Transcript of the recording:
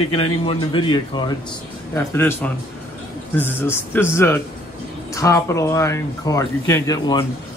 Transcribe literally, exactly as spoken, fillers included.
Making any more NVIDIA cards after this one. This is a, this is a top of the line card. You can't get one.